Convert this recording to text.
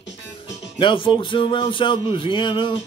Now, folks around South Louisiana,